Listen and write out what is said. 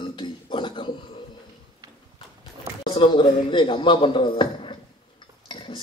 நன்றி, வணக்கம். விமர்சனம்ங்கிறது வந்து எங்கள் அம்மா பண்ணுறது தான்.